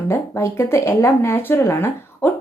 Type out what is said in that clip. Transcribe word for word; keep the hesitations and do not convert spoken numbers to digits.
വൈക്കത്ത് എല്ലാം നാച്ചുറലാണ്.